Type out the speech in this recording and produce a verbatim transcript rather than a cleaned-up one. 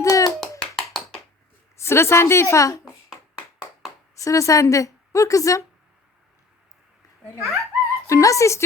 Sıra sende İfa. Sıra sende. Vur kızım. Dur, nasıl istiyorsun?